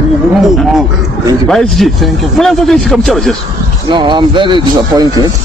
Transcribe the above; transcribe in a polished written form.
Ba SG, muleumfwa ifilechitika mu chalo chesu? No, I'm very disappointed.